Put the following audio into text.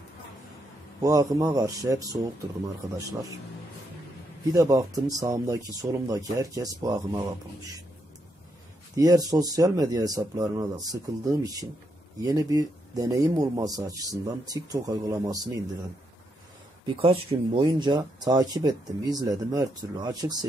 Bu akıma karşı hep soğuk durdum arkadaşlar. Bir de baktım sağımdaki solumdaki herkes bu akıma kapılmış. Diğer sosyal medya hesaplarına da sıkıldığım için yeni bir deneyim olması açısından TikTok uygulamasını indirdim. Birkaç gün boyunca takip ettim, izledim, her türlü açık.